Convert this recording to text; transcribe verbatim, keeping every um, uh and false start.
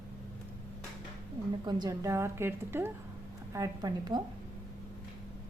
இன்னும் கொஞ்சம் டார்க் எடுத்துகிட்டு ஆட் பண்ணிப்போம்.